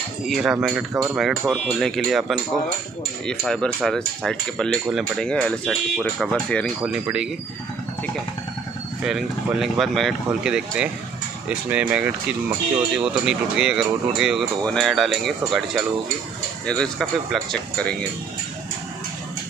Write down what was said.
ये रहा magnet cover. Magnet cover खोलने के लिए अपन को ये फाइबर सारे साइड के पल्ले खोलने पड़ेंगे, एल साइड के पूरे कवर फेयरिंग खोलनी पड़ेगी, ठीक है। फेयरिंग खोलने के बाद मैग्नेट खोल के देखते हैं, इसमें मैग्नेट की मक्खी होती है वो तो नहीं टूट गई, अगर वो टूट गई होगी तो वो नया डालेंगे तो गाड़ी चालू होगी, नहीं तो इसका फिर प्लग चेक करेंगे।